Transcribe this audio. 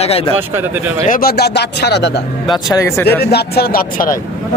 বয়স কয় দাঁত এটার ভাই? এবার দাঁত ছাড়া দাদা। দাঁত ছাড়া গেছে এটা। দাঁত ছাড়া, দাঁত ছাড়াই।